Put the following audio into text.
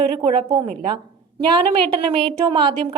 ഒരു കുഴപ്പവുമില്ല. ഞാനും ഏട്ടനും ഏറ്റവും ആദ്യം.